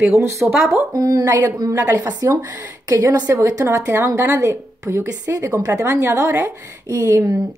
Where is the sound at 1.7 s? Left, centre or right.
Right.